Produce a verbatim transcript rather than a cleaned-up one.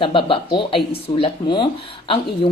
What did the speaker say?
Sa baba po ay isulat mo ang iyong